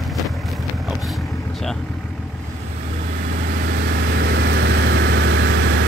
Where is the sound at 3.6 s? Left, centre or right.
Right.